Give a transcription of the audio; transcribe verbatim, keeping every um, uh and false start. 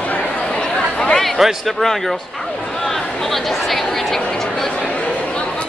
All right, step around, girls. Hold on just a second. We're gonna take a picture really quick.